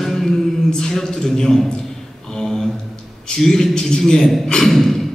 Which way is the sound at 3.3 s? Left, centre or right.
Centre.